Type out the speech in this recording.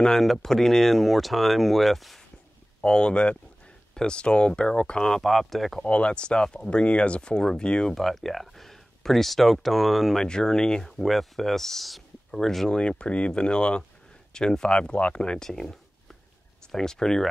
And I end up putting in more time with all of it, pistol, barrel comp, optic, all that stuff. I'll bring you guys a full review, but yeah, pretty stoked on my journey with this originally pretty vanilla Gen 5 Glock 19. This thing's pretty rad.